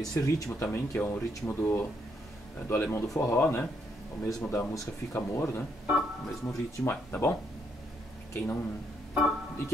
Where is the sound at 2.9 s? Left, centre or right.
Left.